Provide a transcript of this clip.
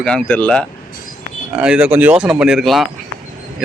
இருக்கான்னு தெரில. இதை கொஞ்சம் யோசனை பண்ணியிருக்கலாம்.